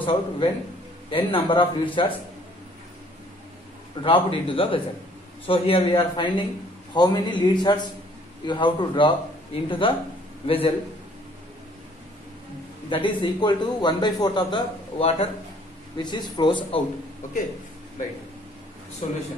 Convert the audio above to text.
Out when n number of lead shards dropped into the vessel. So here we are finding how many lead shards you have to draw into the vessel, that is equal to 1/4 of the water which is flows out. Okay, right. Solution.